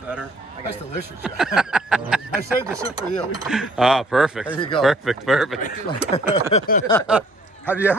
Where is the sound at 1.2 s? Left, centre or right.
Centre.